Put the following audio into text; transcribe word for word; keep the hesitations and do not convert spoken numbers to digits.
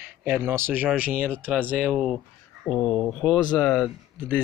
É nosso Jorginheiro trazer o, o Rosa do